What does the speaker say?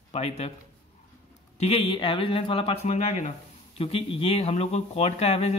पाई तक, ठीक है। ये एवरेज लेंथ वाला पार्ट समझ में आ गया ना, क्योंकि ये हम लोग को कॉर्ड का एवरेज।